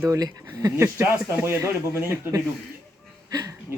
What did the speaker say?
Долі. Нещасна моя доля, бо мене ніхто не любить.